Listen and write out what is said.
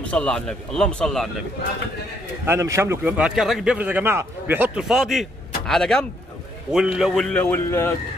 صل على النبي، اللهم صل على النبي. أنا مش هملك بعد كده. الراجل بيفرز يا جماعة، بيحط الفاضي على جنب.